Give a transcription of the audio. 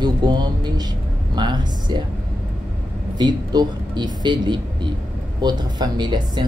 Gomes, Márcia, Vitor e Felipe. Outra família.